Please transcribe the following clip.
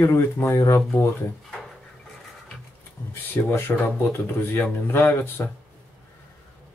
Мои работы. Все ваши работы, друзья, мне нравятся.